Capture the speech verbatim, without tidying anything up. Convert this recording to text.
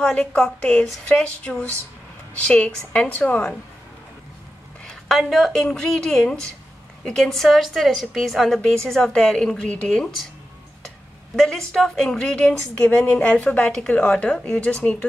Alcoholic cocktails, fresh juice, shakes, and so on. Under ingredients, you can search the recipes on the basis of their ingredients. The list of ingredients is given in alphabetical order. You just need to